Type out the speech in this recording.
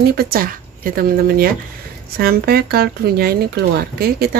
Ini pecah ya teman-teman ya, sampai kaldunya ini keluar. Oke, kita